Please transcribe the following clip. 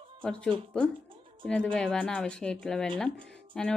കുറച്ച് ഉപ്പ്, പിന്നെ അത് വേവാൻ ആവശ്യമായിട്ടുള്ള വെള്ളം. ഞാൻ